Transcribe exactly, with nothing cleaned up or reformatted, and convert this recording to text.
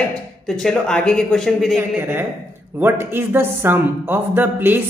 तो चलो आगे के क्वेश्चन भी देख लेते हैं। What is the sum of the place।